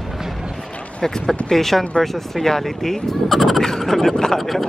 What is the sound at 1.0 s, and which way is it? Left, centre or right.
Speech, centre.